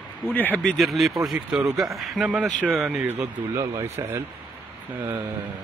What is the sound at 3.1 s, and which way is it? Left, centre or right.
Speech, right.